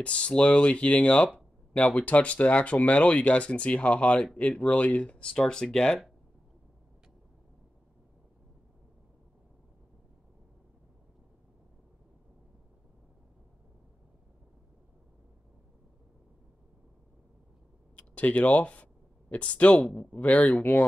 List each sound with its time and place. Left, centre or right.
0.0 s speech: centre
17.9 s a sound: left
19.3 s speech: left